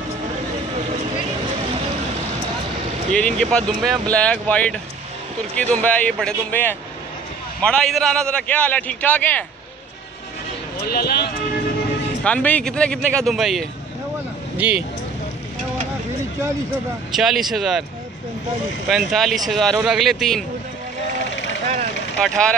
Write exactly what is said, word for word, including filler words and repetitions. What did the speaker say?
ये इनके पास दुम्बे हैं, ब्लैक वाइट तुर्की दुम्बा है, ये बड़े दुम्बे हैं। माड़ा इधर आना ज़रा, क्या हाल है, ठीक ठाक हैं? खान भाई कितने कितने का दुम्बा है ये? जी चालीस हज़ार, चालीस हज़ार, पैंतालीस हज़ार। और अगले तीन अठारह।